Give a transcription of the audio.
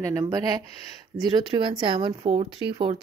मेरा नंबर है 0317434।